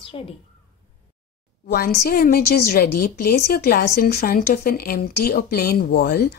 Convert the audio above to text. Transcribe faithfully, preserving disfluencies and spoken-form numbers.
Ready. Once your image is ready, place your glass in front of an empty or plain wall.